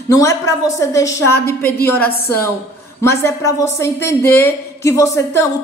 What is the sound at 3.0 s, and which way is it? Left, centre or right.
A woman's voice, centre.